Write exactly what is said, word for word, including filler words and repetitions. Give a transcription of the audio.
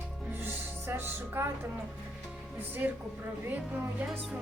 Все ж шукатиму зірку провідну, ясну.